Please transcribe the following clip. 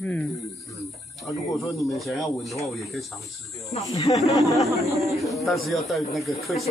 如果说你们想要闻的话，我也可以尝试，但是要带那个退烧。